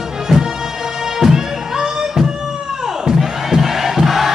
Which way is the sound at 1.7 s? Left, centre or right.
Right.